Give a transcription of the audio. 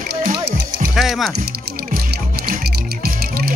OK មក។